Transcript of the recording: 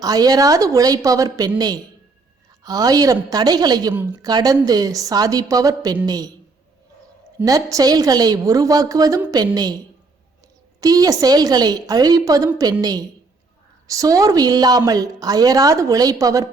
அயராது உழைப்பவர் பெண்ணே. ஆயிரம் தடைகளையும் கடந்து சாதிப்பவர் பெண்ணே. நற்செயல்களை உருவாக்குவதும் பெண்ணே. தீய செயல்களை அழிப்பதும் பெண்ணே. சோர்வு இல்லாமல் அயராது உழைப்பவர்.